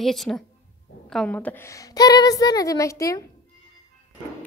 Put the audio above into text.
Heç nə qalmadı. Tərəvəzlər nə deməkdir?